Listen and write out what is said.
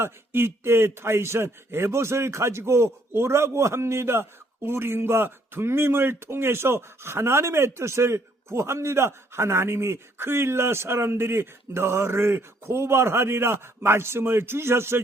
이때 다윗은 에봇을 가지고 오라고 합니다. 우림과 둠밈을 통해서 하나님의 뜻을 구합니다. 하나님이 그일라 사람들이 너를 고발하리라 말씀을 주셨을.